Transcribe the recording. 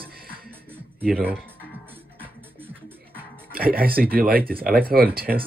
You know, I actually do like this. I like how intense